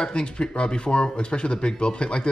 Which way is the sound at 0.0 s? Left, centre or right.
Left.